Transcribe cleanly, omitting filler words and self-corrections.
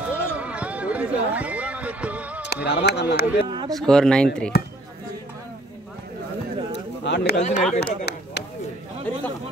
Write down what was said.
Score 9-3.